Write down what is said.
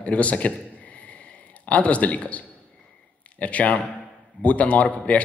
Ir visa kita. Antras dalykas. Ir čia būtent noriu pabrėžti.